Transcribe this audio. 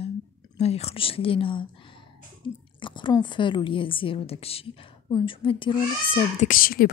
ما يخرجش لينا القرنفل واليازير وداكشي، وأنتم ديروا على حساب داكشي اللي.